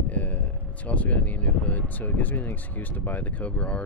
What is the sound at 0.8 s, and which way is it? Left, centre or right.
Speech, left.